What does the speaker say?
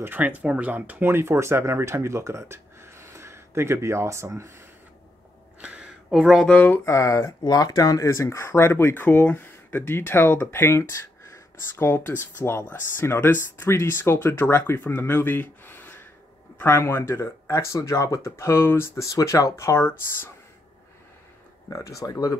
The Transformers on 24/7 every time you look at it. I think it'd be awesome. Overall, though, Lockdown is incredibly cool. The detail, the paint, the sculpt is flawless. You know, it is 3D sculpted directly from the movie. Prime 1 did an excellent job with the pose, the switch out parts. You know, just like look at